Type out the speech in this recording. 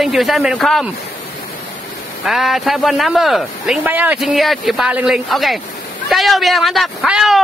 93.com. Telephone number 082029800。OK，加油，别mantap，加油！